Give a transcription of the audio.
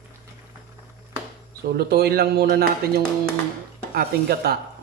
So lutuin lang muna natin yung ating gata.